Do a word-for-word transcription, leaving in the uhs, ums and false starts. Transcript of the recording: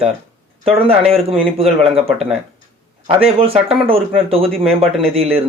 தொடர்ந்து அனைவருக்கும் இனிப்புகள் வழங்கப்பட்டன. அதேபோல் சட்டமன்ற உறுப்பினர் தொகுதி மேம்பாட்டு நிதியிலிருந்து.